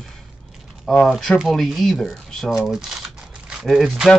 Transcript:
Triple E either. So it's